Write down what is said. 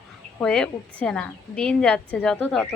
হয়ে উঠছে না। দিন যাচ্ছে যত তত।